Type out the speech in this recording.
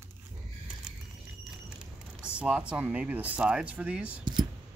Slots on maybe the sides for these.